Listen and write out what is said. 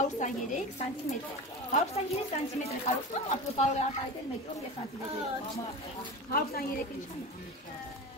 123 սանտիմետր։ 123 սանտիմետրը կարող է արտահայտել մետրով և սանտիմետրերով։ 123 ինչքան է։